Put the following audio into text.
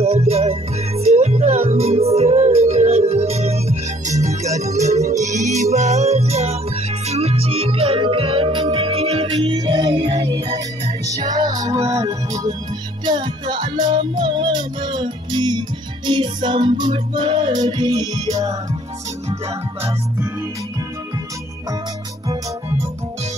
Ramadan setahun sekali, tingkatkan ibadah, sucikan diri. Syawal pun dah tak lama lagi, disambut meriah sudah pasti.